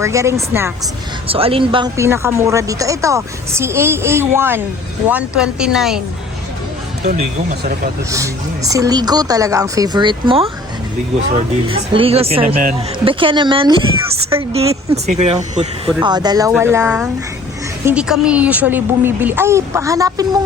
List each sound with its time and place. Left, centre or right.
0.0 s speech: centre
8.1 s speech: centre